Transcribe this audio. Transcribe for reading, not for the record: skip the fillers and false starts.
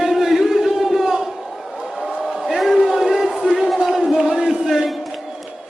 Geef a huge applause. Everyone, let's together for Honey Singh.